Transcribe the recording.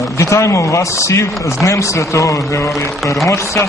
Вітаємо вас всіх з Днем Святого Георгія Переможця.